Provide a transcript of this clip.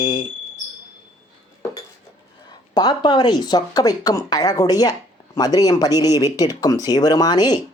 பார்ப்பவரை சொக்க வைக்கும் அழகுடைய மதுரையம்பதியிலே வீற்றிருக்கும் சிவபெருமானே,